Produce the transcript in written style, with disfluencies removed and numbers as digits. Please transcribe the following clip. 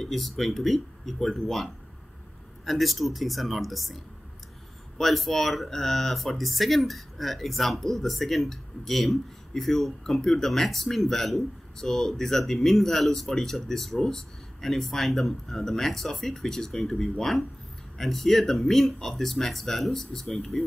Is going to be equal to 1, and these two things are not the same. While for the second example, the second game, if you compute the MaxMin value, so these are the min values for each of these rows, and you find the max of it, which is going to be 1, and here the mean of this max values is going to be